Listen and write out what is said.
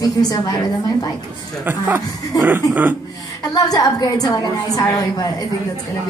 Speakers are louder than my bike. I'd love to upgrade to like a nice Harley, but I think that's gonna be.